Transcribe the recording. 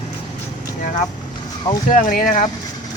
นะครับห้องเครื่องอันนี้นะครับ